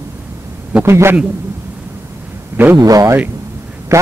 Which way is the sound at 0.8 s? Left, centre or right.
Right.